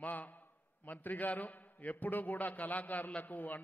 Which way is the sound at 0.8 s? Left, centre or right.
Left.